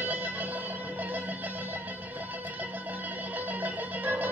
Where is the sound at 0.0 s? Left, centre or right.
Right.